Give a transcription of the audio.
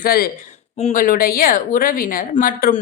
உங்களுடைய உறவினர் மற்றும்.